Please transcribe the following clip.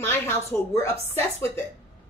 My household, we're obsessed with it.